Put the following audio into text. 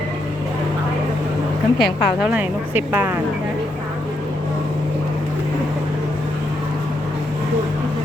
น้ำแข็งเปล่าเท่าไหร่ลูก10 บาท